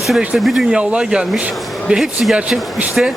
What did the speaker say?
Süreçte bir dünya olay gelmiş ve hepsi gerçek. İşte.